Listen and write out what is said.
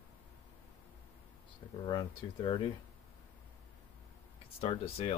It's like we're around 230. You can start to see a